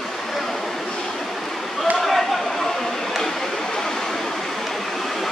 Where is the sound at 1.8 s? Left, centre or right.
Centre.